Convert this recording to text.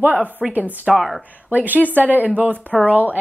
What a freaking star. Like, she said it in both Pearl.